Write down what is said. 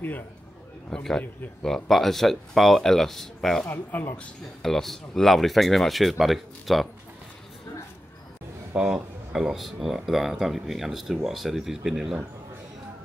Yeah. Okay. Here, yeah. Right. But so Bar Elos. Bar Alox. Yeah. Elos. Lovely. Thank you very much. Cheers, buddy. So, Bar Elos. I don't think he understood what I said if he's been here long.